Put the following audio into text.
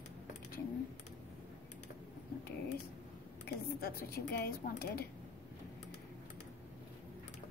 Kitchen counters, because that's what you guys wanted.